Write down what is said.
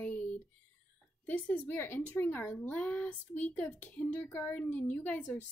We are entering our last week of kindergarten, and you guys are